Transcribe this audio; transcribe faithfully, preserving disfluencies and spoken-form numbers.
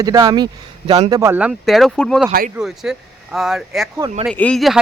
যেটা আমি জানতে পারলাম তেরো ফুট মতো হাইট রয়েছে। আর এখন মানে এই যে।